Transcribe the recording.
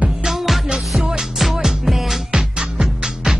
Don't want no short, short man.